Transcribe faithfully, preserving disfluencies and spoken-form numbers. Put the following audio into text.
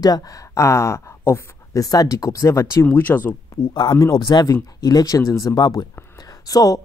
Uh, of the S A D C observer team, which was, I mean, observing elections in Zimbabwe. So.